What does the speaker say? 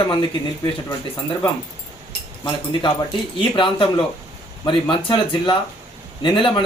మందికి నిలిపివేసినటువంటి సందర్భం మనకుంది. కాబట్టి ఈ ప్రాంతంలో మరి మంచిర్యాల జిల్లా నెన్నెల.